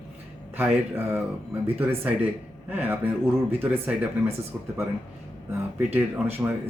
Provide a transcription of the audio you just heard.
থাইয়ের ভিতরের সাইডে, হ্যাঁ, আপনার উরুর ভিতরের সাইডে আপনি ম্যাসেজ করতে পারেন। পেটের অনেক সময়।